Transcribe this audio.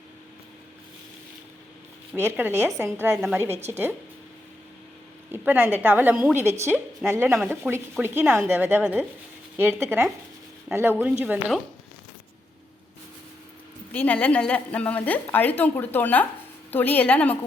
வேர்க்கடலையை சென்டராக இந்த மாதிரி வச்சுட்டு இப்போ நான் இந்த டவலை மூடி வச்சு நல்லா நான் வந்து குலுக்கி குலுக்கி நான் இந்த விதை வந்து எடுத்துக்கிறேன். நல்லா உறிஞ்சி வந்துடும். இப்படி நல்லா நல்லா நம்ம வந்து அழுத்தம் கொடுத்தோன்னா தொலியெல்லாம் நமக்கு.